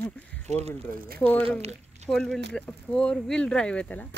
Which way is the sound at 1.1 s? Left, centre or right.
Left.